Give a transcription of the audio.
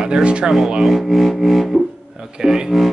There's tremolo. Okay.